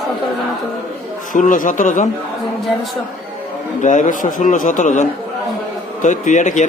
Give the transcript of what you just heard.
16-17 জন? Driver সহ 16-17 জন। তই তুই এডে কি?